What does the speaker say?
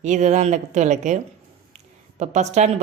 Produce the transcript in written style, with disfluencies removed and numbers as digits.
இதுதான் அந்த குத்து விளக்கு. இப்போ பஸ் ஸ்டாண்டு.